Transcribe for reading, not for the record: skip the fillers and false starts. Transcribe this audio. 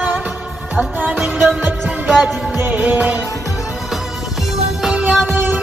떠나는 건 마찬가지인데 이왕이면은.